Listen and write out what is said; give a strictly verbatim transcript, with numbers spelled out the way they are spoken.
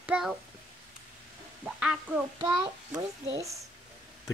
Belt. The Acrobat. What is this?